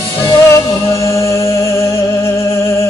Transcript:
Como é?